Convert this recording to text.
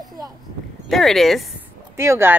There it is. Theo got